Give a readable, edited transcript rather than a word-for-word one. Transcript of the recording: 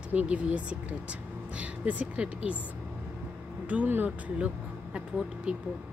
Let me give you a secret. The secret is, do not look at what people